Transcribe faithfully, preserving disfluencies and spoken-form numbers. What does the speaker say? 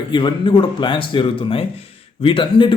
ఇవన్నీ కూడా ప్లాన్స్ జరుగుతున్నాయి. వీటన్నిటి.